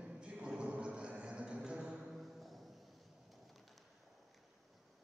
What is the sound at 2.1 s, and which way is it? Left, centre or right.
Music, centre.